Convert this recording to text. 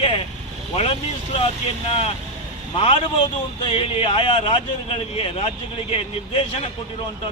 ಒಳ ಮೀಸಲಾತಿಯನ್ನ ಮಾಡಬಹುದು ಅಂತ ಹೇಳಿ ಆಯಾ ರಾಜ್ಯಗಳಿಗೆ ನಿರ್ದೇಶನ ಕೊಟ್ಟಿರುವಂಥ.